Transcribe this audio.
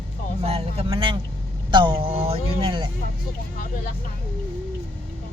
มาแล้วก็มานั่งต่ออยู่นั่นแหละ ความสุขของเขาเดือนละครั้ง